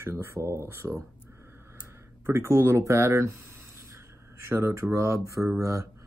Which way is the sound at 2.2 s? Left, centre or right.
Right.